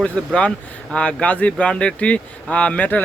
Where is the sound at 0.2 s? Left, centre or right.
Centre.